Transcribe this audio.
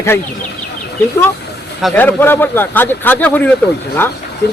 লেখাই ছিল, কিন্তু এর পরবর্তী কাজে পরিণত হয়েছে না। কিন্তু।